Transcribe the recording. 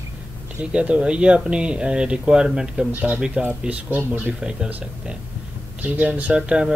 ठीक है, तो ये अपनी रिक्वायरमेंट के मुताबिक आप इसको मॉडिफाई कर सकते हैं। ठीक है, इंसर्ट।